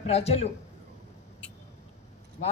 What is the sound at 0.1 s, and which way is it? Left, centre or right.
Speech, left.